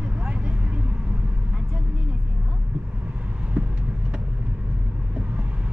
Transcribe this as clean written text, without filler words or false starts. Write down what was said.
안전 운행하세요.